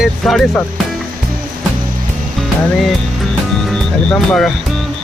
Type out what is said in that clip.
7:30 आणि एकदम बघा.